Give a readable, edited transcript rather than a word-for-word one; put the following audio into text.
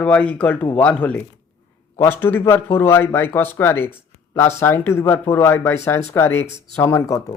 Y equal to 1 হলে cos to the power 4 y by cos square x plus sine to the power 4 y by sine square x সমান কত?